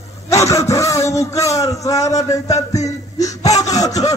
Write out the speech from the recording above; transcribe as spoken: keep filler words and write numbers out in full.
ମୋ ଛଡ଼ା ଆଉ ମୁଁ କାହାର ସାହାରା ନେଇଥାନ୍ତି? ମୋ।